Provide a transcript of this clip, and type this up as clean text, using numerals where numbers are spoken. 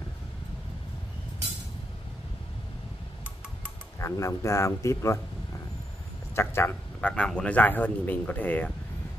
Gắn ống tip luôn, chắc chắn. Bác nào muốn nó dài hơn thì mình có thể.